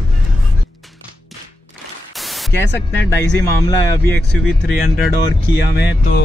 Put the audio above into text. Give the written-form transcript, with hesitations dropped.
कह सकते हैं डाइसी मामला है अभी XUV 300 और किया में। तो।